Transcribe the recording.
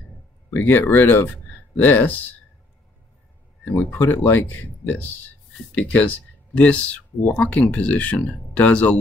We get rid of this and we put it like this, because this walking position does a